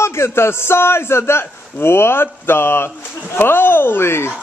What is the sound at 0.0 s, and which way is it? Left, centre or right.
A man's voice, left.